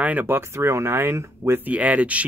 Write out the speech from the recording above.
A buck 309 with the added